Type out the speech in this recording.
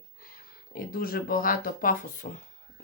І дуже багато пафосу.